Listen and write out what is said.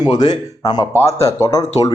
போது நம்ம பார்த்த தொடர் தோல்வி.